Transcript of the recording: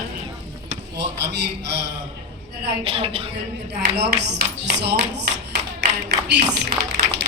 ও আমি The writer of the film, the dialogues, the songs, and please.